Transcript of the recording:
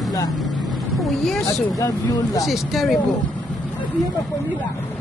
Oh Yesu, this is terrible.